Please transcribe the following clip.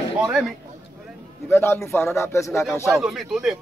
Ọ̀rẹ́ mi. You better look for another person that can shout. Wá ẹlòmíì tó lè.